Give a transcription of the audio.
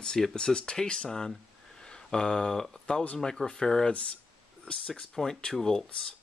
See it, it says Tayson, 1000 microfarads, 6.2 volts.